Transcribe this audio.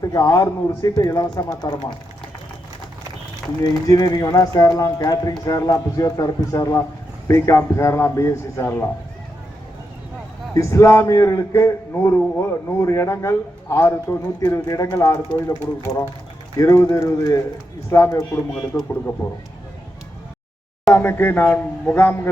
600 சீட்டை இலவசமாக தரமா. இங்கே இன்ஜினியரிங் வேணா சேரலாம், கேட்ரிங் சேரலாம், பிசியோதெரப்பி சேரலாம், பிகாம் சேரலாம், பிஎஸ்சி சேரலாம். இஸ்லாமியர்களுக்கு 100 இடங்கள், 120 இடங்கள் 6 தொகுதியில் கொடுக்க போகிறோம். 20 20 இஸ்லாமிய குடும்பங்களுக்கு கொடுக்க போகிறோம். அன்னைக்கு நான் முகாம்கள்.